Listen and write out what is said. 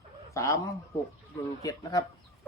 3617นะครับ